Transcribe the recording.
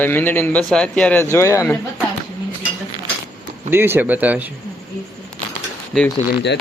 મીંદડીને બસા અત્યારે જોયા ને. બતાવશે મીંદડીને બસા. દિવસે બતાવશે. દિવસે. દિવસે, કેમ કે.